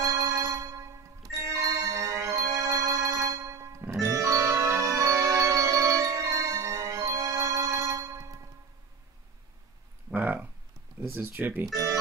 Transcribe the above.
Wow, this is trippy.